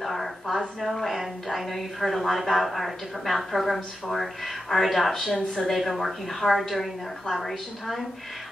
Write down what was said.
Our Fosnow, and I know you've heard a lot about our different math programs for our adoption, so they've been working hard during their collaboration time.